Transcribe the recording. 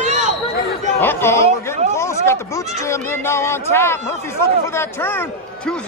Uh-oh, we're getting close. Got the boots jammed in now on top. Murphy's looking for that turn. 2.